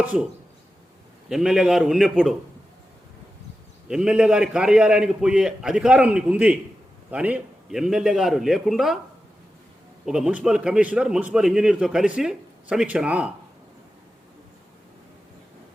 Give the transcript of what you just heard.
MLA గారు ఉన్నప్పుడు MLA గారి కార్యాలయానికి పోయే అధికారం నీకు ఉంది. కానీ ఎమ్మెల్యే గారు లేకుండా ఒక municipal commissioner, municipal ఇంజనీర్తో కలిసి సమీక్షనా?